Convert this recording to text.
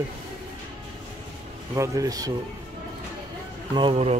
Radili su novu robu.